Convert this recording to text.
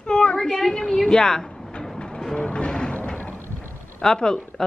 More. We're getting him used. Yeah. Up a